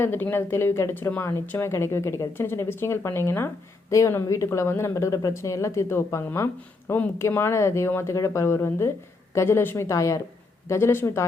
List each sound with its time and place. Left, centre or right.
0.0 s speech: left
3.8 s speech: left